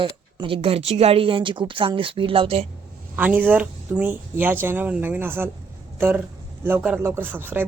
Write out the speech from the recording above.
म्हणजे घरची गाडी यांची खूप चांगली स्पीड लावते. आणि जर तुम्ही या चॅनलवर नवीन असाल तर लवकरात लवकर सबस्क्राईब.